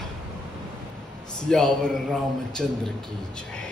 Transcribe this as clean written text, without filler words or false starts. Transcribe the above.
Siyavar Ramchandra की जय।